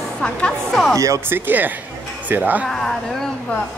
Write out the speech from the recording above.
Saca só. E é o que você quer. Será? Caramba.